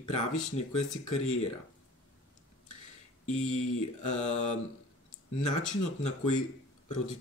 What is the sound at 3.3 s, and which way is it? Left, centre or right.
Speech, left.